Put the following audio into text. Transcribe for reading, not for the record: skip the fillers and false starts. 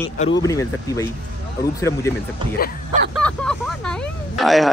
अरूब नहीं मिल सकती भाई, अरूब सिर्फ मुझे मिल सकती है।